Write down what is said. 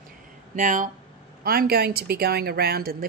Now, I'm going to be going around and